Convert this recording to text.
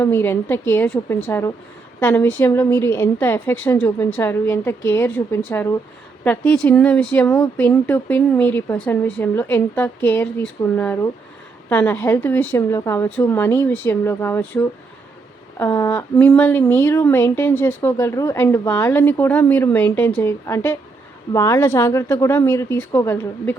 మీరు ఎంత కేర్ చూపించారు, తన విషయంలో మీరు ఎంత ఎఫెక్షన్ చూపించారు, ఎంత కేర్ చూపించారు, ప్రతి చిన్న విషయము pin to pin మీరు ఈ పర్సన్ విషయంలో ఎంత కేర్ తీసుకున్నారు, తన హెల్త్ విషయంలో కావచ్చు, మనీ విషయంలో కావచ్చు, మిమ్మల్ని మీరు మెయింటైన్ చేసుకోగలరు. అండ్ వాళ్ళని కూడా మీరు మెయింటైన్ అంటే వాళ్ళ జాగ్రత్త కూడా మీరు తీసుకోగలరు.